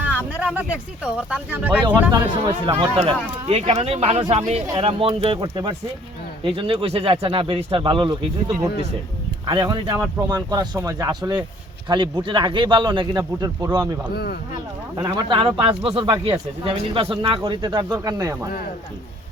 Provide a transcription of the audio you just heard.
আপনারা আমরা দেখছি তো হরতাল যে আমরা ওই হরতালের সময় ছিলাম, হরতালে। এই কারণেই মানুষ আমি এরা মন জয় করতে পারছি, এই জন্যই কইছে যে আচ্ছা না ব্যারিস্টার ভালো লোক, এই জন্যই তো ভোট দিছে। আর এখন এটা আমার প্রমাণ করার সময় যে আসলে খালি ভোটের আগেই ভালো নাকি না ভোটের পরেও আমি ভালো, কারণ আমার তো আরো 5 বছর বাকি আছে, যদি আমি নির্বাচন না করি তো তার দরকার নাই আমার।